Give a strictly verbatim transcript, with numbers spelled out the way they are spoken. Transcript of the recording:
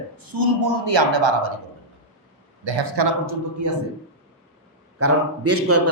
চুলবুল নিয়ে আপনি বাড়াবাড়ি করবেন না। হেফজখানা পর্যন্ত কি আছে? কারণ বেশ কয়েকবার।